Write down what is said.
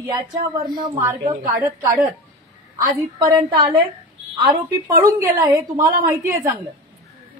याच्यावरनं मार्ग काढत काढत आज इथपर्यंत आले. आरोपी पळून गेला हे तुम्हाला माहिती आहे चांगलं.